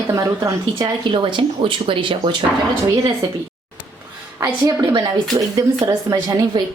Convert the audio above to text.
તમારું 3થી 4 કિલો વજન ઓછું કરી શકો છો. ચાલો જોઈએ રેસિપી. આજે આપણે બનાવીશું એકદમ સરસ મજાની વેટ.